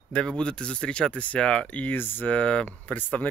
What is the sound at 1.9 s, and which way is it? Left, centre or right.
Speech, left.